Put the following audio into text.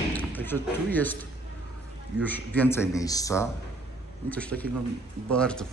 Także tu jest już więcej miejsca. No coś takiego bardzo.